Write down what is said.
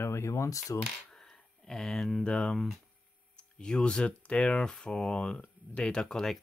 He wants to, and use it there for data collecting.